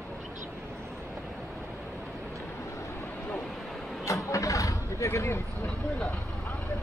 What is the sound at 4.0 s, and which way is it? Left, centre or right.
Vehicle, left.